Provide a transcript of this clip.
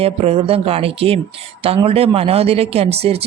പ്രകൃതം കാണിക്കുകയും തങ്ങളുടെ മനോനിലയ്ക്കനുസരിച്ച്.